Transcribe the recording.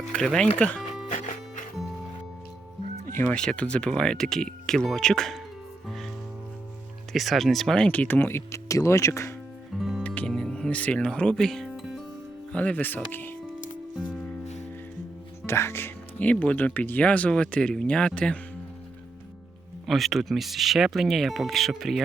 Кривенька. І ось я тут забиваю такий кілочок. Цей саджанець маленький, тому і кілочок такий не сильно грубий, але високий. Так, і буду підв'язувати, рівняти. Ось тут місце щеплення, я поки що.